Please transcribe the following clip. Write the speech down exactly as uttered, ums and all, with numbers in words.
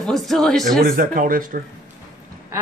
Was delicious. And what is that called, Esther?